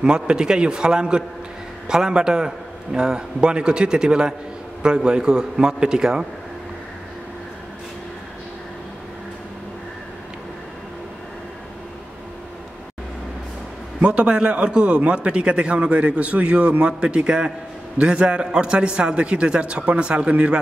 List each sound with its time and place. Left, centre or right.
0.0 s a man's voice: centre
14.0 s a man's voice: right